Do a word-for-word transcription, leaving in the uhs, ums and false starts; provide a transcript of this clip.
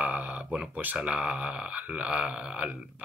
bueno, pues a la, a la,